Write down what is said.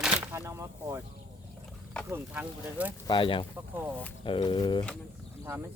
คันเอามาปล่อยเครื่องทางกูได้ด้วย ปลาหยัง ปลาคอ เออ ถ้ามัน